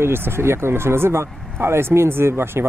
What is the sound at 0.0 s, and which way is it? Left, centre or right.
Speech, right.